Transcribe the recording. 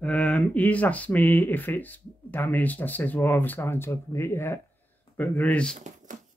He's asked me if it's damaged. I says, well, obviously I haven't opened it yet, but there is.